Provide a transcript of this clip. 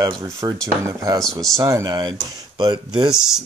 I've referred to in the past was cyanide, but this